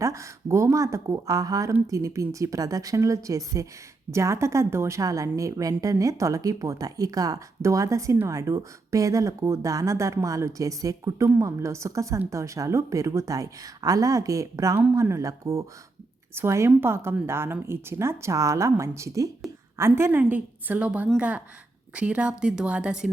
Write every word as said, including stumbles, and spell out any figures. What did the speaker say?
గోమాతకు ఆహారం తినిపించి ప్రదక్షిణలు చేస్తే జాతక దోషాలన్నీ వెంటనే తొలగిపోతాయి. ఇక ద్వాదశి నాడు పేదలకు దాన ధర్మాలు చేసే కుటుంబంలో సుఖ సంతోషాలు పెరుగుతాయి. అలాగే బ్రాహ్మణులకు స్వయంపాకం దానం ఇచ్చినా చాలా మంచిది. అంతేనండి, సులభంగా క్షీరాబ్ది ద్వాదశి.